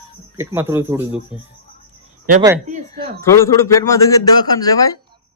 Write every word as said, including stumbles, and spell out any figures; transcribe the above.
પેટમાં થોડું થોડું દુખે છે. હે ભાઈ, થોડું થોડું પેટમાં દુખે તો દવાખાને જવાય?